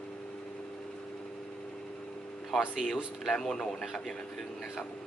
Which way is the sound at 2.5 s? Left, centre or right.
Centre.